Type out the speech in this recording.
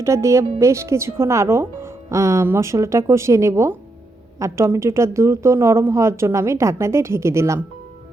দিয়ে বেশ কিছুক্ষণ আরও মশলাটা কষিয়ে নেব। আর টমেটোটা দ্রুত নরম হওয়ার জন্য আমি ঢাকনা দিয়ে ঢেকে দিলাম।